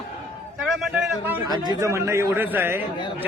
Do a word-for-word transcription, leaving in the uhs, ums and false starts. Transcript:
सगळ्या मंडळीला पाहुणे. आजीचं म्हणणं एवढंच आहे.